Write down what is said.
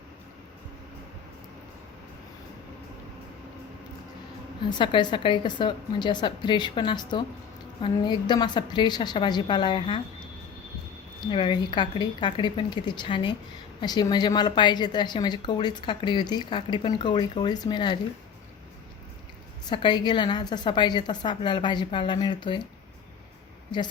आणि सकाळी सकाळी कसं म्हणजे असा फ्रेश पण असतो आणि एकदम असा फ्रेश असा भाजीपाला आहे हा. हे बघा ही काकडी, काकडी पण किती छान आहे अशी, म्हणजे मला पाहिजे तर अशी म्हणजे कवळीच काकडी होती, काकडी पण कवळी कवळीच मिळाली. सकाळी गेलं ना जसा पाहिजे तसा आपल्याला भाजीपाला मिळतोय. जसा.